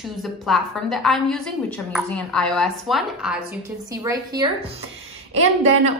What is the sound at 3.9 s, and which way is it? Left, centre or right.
A woman's voice, centre.